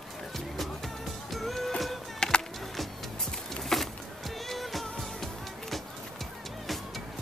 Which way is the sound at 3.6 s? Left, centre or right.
Centre.